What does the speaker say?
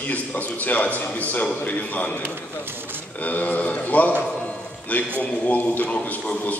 З'їзд Асоціації місцевих регіональних влад, на якому голову Тернопільської обласної.